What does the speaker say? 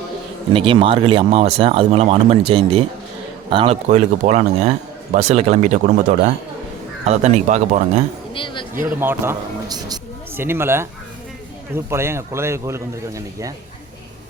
இன்றைக்கி மார்கழி அமாவாசை, அது மூலம் அனுமன் ஜெயந்தி. அதனால் கோயிலுக்கு போகலானுங்க. பஸ்ஸில் கிளம்பிட்டேன் குடும்பத்தோடு. அதை தான் இன்றைக்கி பார்க்க போகிறோங்க. ஈரோடு மாவட்டம் சென்னிமலை புதுப்பாளையம் எங்கள் குலதெய்வ கோயிலுக்கு வந்திருக்கிறேங்க இன்றைக்கி.